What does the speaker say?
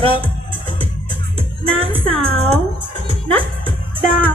ครับ นางสาว นัดดา